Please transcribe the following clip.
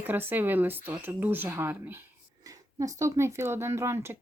Красивий листочок, дуже гарний. Наступний філодендрончик.